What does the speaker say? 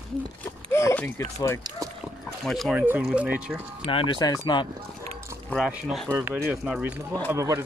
I think it's like much more in tune with nature. Now I understand it's not rational for everybody, it's not reasonable. But what is